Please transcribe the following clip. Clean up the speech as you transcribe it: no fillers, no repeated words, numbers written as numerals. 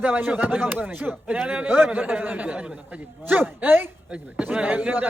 ভাই, জাদু কাম করে নাকি? এই।